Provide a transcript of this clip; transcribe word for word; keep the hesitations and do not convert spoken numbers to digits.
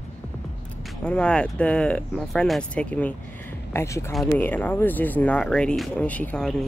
One of my, the, my friend that's taking me actually called me, and I was just not ready when she called me.